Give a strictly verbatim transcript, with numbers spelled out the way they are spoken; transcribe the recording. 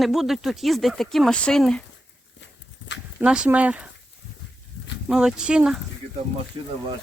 Не будуть тут їздити такі машини. Наш мер. Молодчина. Тільки там машина ваша.